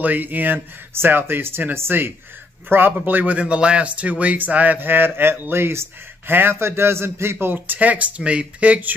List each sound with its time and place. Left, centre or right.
0.0 s speech: right